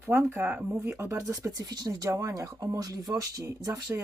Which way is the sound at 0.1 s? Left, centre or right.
Right.